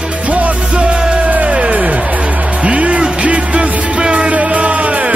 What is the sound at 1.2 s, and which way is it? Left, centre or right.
Music, right.